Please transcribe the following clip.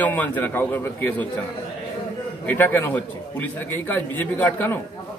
নিয়ম মানছে না, কাউকে কেস হচ্ছে না। এটা কেন হচ্ছে? পুলিশের কি এই কাজ, বিজেপিকে আটকানো?